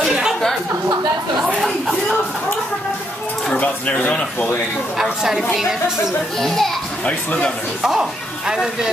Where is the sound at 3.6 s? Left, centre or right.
Left.